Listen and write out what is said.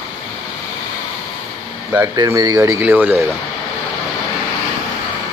Back tyre मेरी गाड़ी के लिए हो जाएगा।